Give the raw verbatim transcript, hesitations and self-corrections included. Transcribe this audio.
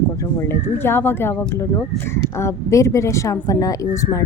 ಮಾಡಿಕೊಂಡ್ರೆ ಒಳ್ಳೆಯದು. ಯಾವಾಗ ಯಾವಾಗ್ಲೂ ಬೇರೆ ಬೇರೆ ಶಾಂಪನ್ನು ಯೂಸ್ ಮಾಡಿ.